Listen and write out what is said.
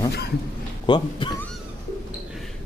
Quoi?